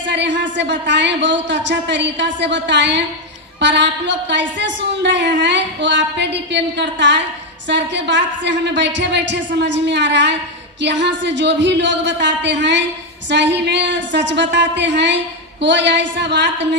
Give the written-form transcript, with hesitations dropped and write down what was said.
Sir यहाँ से बताएं, बहुत अच्छा तरीका से बताएं, पर आप लोग कैसे सुन रहे हैं वो आप पे डिपेंड करता है। सर के बात से हमें बैठे बैठे समझ में आ रहा है कि यहाँ से जो भी लोग बताते हैं सही में सच बताते हैं, कोई ऐसा बात नहीं।